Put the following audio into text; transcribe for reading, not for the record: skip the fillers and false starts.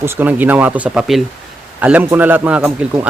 Tapos ko nang ginawa to sa papel. Alam ko na lahat, mga kamukil, kung